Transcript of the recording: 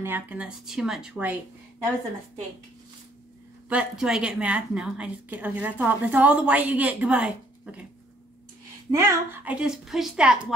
Napkin. That's too much white. That was a mistake. But do I get mad? No, I just get, okay, that's all the white you get. Goodbye. Okay. Now I just push that